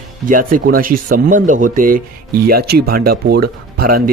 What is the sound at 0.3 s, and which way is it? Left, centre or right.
Speech, right.